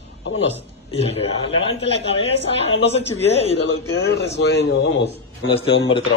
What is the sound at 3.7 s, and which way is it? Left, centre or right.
Speech, left.